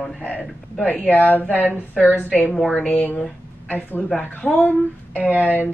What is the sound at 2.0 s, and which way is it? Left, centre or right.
Speech, left.